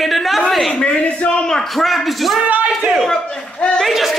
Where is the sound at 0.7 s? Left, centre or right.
Left.